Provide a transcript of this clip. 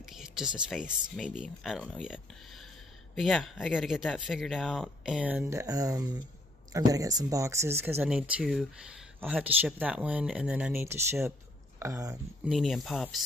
Just his face, maybe. I don't know yet. But yeah, I got to get that figured out. And I'm going to get some boxes because I need to, I'll have to ship that one. And then I need to ship Neenie and Pop's.